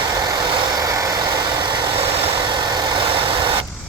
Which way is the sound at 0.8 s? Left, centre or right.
Right.